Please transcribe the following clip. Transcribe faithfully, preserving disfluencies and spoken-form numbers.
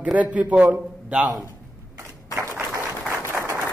Great people down.